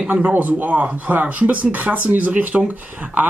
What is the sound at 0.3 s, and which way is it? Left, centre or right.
Speech, right.